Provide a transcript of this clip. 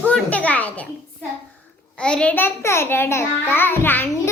കൂട്ടുകാര് ഒരിടത്തൊരിടത്ത് രണ്ട്.